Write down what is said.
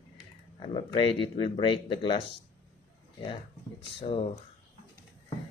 I'm afraid it will break the glass. Yeah, it's so.